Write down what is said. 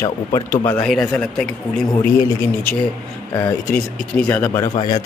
ऊपर तो बज़ाहिर ऐसा लगता है कि कूलिंग हो रही है, लेकिन नीचे इतनी इतनी ज़्यादा बर्फ़ आ जाती।